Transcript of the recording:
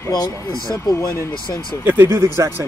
Well, a simple one in the sense of... If they do the exact same